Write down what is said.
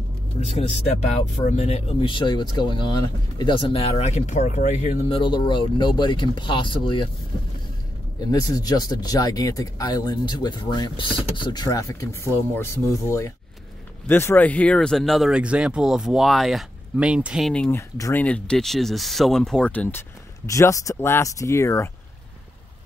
We're just gonna step out for a minute. Let me show you what's going on. It doesn't matter. I can park right here in the middle of the road. Nobody can possibly. And this is just a gigantic island with ramps so traffic can flow more smoothly. This right here is another example of why maintaining drainage ditches is so important. Just last year,